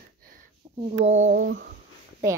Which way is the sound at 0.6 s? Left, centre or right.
Centre.